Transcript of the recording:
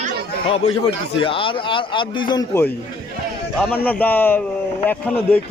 হ্যাঁ, বসে পড়তেছি। আর আর আর দুইজন কই? আমার না একখানে দেখ।